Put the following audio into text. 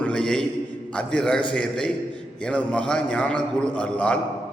நிலையை அதி ரகசியத்தை எனது மகா ஞான குரு அருளால்.